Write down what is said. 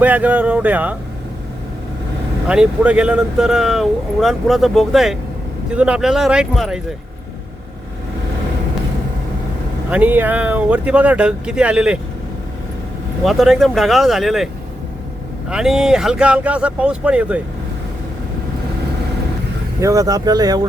Mumbai Agra road आहे हा. आणि पुढे गेल्यानंतर उड्डाणपुलाचा बोगदा आहे, तिथून आपल्याला राईट मारायचं आहे. आणि वरती बघा ढग किती आलेले, वातावरण एकदम ढगाळ झालेलं आहे आणि हलका हलका असा पाऊस पण येतोय. हे बघा, आता आपल्याला ह्या.